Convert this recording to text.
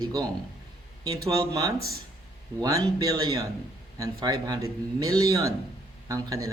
Digong. In 12 months, 1 billion and 500 million ang kanilang